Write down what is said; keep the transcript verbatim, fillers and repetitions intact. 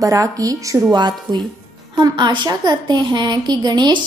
की शुरुआत हुई। हम आशा करते हैं कि गणेश।